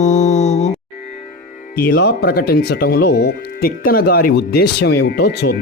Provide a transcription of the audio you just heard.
ఇలా ప్రకటించటంలో తిక్కన గారి ఉద్దేశ్యమేమిటో చూద్దాం.